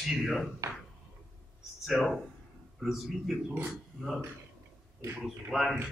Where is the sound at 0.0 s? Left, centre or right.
Centre.